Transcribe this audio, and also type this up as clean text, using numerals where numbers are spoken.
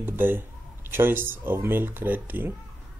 The choice of milk rating.